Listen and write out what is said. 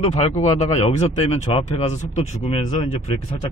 밟고 가다가 여기서 떼면 저 앞에 가서 속도 죽으면서 이제 브레이크 살짝.